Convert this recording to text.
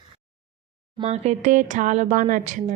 మాకైతే చాలా బాగా నచ్చింది.